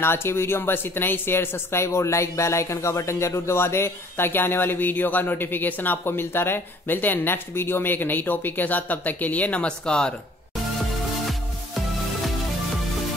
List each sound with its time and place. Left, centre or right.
0.0 s speech: left; by 10.1 s centre